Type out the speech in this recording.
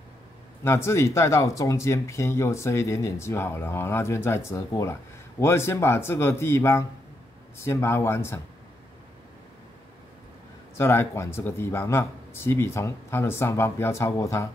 那这里带到中间偏右侧一点点就好了哈。那这边再折过来，我会先把这个地方先把它完成，再来管这个地方。那起笔从它的上方，不要超过它。